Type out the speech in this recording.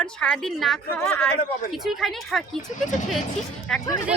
সারাদিন না খাওয়া আর কিছুই খাইনি, হ্যাঁ কিছু কিছু খেয়েছি, একদমই যে।